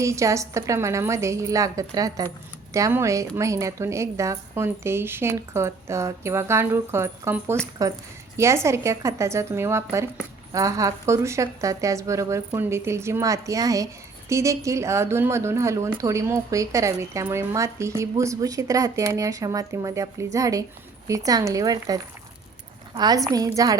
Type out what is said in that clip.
जास्त प्रमाणामध्ये ही लागत राहतात. त्यामुळे महिन्यातून एकदा कोणतेही शेणखत किंवा गांडूळ खत, कंपोस्ट खत यासारख्या खताचा तुम्ही वापर हा करू शकता. त्याचबरोबर कुंडीतील जी माती आहे ती देखील अधूनमधून हलवून थोडी मोकळी करावी. त्यामुळे माती ही भुसभुशीत राहते आणि अशा मातीमध्ये आपली झाडे ही चांगली वाढतात. आज मी झाड.